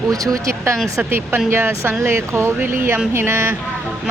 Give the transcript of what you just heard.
Ujucittaṃ satipaññā sallekho viriyamhinā.